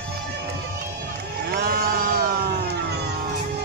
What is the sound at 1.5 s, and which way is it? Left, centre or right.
Crowd, right.